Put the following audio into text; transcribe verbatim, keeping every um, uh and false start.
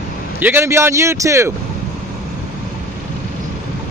You're gonna be on YouTube.